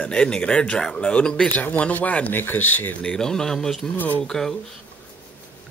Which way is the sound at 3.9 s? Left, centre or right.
Left.